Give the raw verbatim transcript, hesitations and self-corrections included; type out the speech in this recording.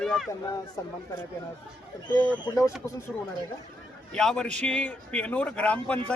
त्यांना सन्मान करण्यात येणार, तर ते पुढल्या वर्षीपासून सुरू होणार आहे का? यावर्षी पेनूर ग्रामपंचायत.